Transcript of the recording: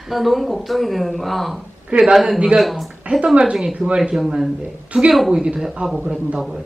나 너무 걱정이 되는 거야. 그래, 나는 네가 했던 말 중에 그 말이 기억나는데 두 개로 보이기도 하고 그런다고.